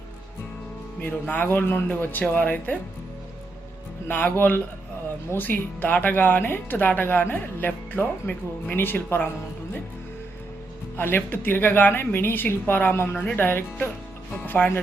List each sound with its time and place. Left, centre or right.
0.9 s speech: left
4.1 s speech: left
10.9 s speech: left